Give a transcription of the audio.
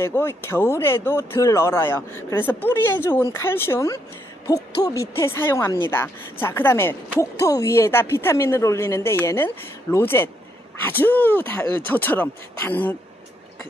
되고 겨울에도 덜 얼어요. 그래서 뿌리에 좋은 칼슘 복토 밑에 사용합니다. 자, 그 다음에 복토 위에다 비타민을 올리는데 얘는 로젯 아주 저처럼.